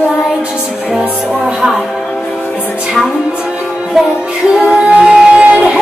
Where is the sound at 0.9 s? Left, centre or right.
Centre.